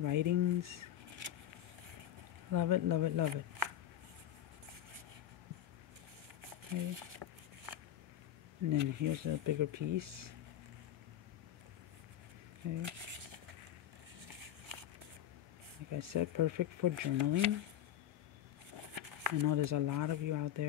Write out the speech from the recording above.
Writings. Love it, love it, love it. Okay. And then here's a bigger piece. Okay. Like I said, perfect for journaling. I know there's a lot of you out there.